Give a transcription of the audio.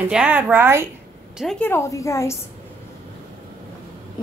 And Dad, right? Did I get all of you guys?